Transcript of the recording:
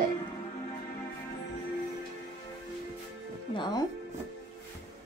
No.